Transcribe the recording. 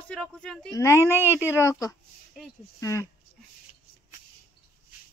ରଖୁଛନ୍ତି? ନାଇଁ ନାଇଁ, ଏଇଠି ରଖ। ଏଇଠି। ହୁଁ।